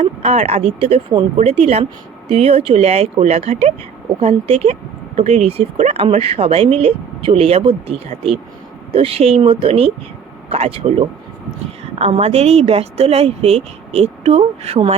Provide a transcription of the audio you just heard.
আর আদিত্যকে phone করে দিলাম, তুইও চলে আয় কোলাঘাটে, ওখান থেকে তোকে রিসিভ করে আমরা সবাই মিলে চলে যাব দীঘাতে। তো সেই মতনই কাজ হলো। আমাদের এই ব্যস্ত লাইফে একটু সময়।